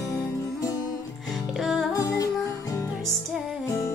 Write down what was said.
You love and understand.